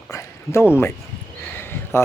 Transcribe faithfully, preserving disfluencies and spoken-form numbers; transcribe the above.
இதுதான் உண்மை.